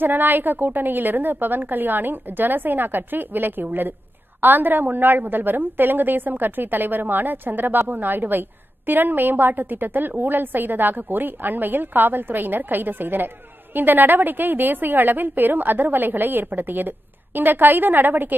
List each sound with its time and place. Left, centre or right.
0.0 s a woman's voice: right